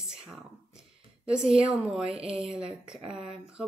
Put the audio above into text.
Schaal. Dus heel mooi eigenlijk.